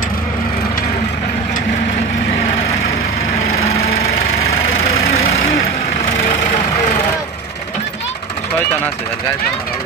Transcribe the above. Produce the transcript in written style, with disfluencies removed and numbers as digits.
শয়তান আছে আর গাড়ি।